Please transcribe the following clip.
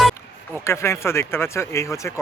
Okay friends, তো দেখতে পাচ্ছ এই হচ্ছে।